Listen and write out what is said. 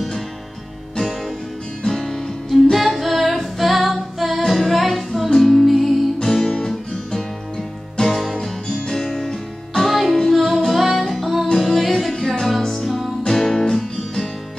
You never felt that right for me. I know what only the girls know.